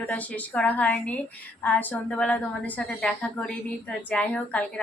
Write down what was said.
শেষ করা হয়নি, আর সন্ধ্যেবেলা তোমাদের সাথে দেখা করিনি। তো যাই হোক, কালকে।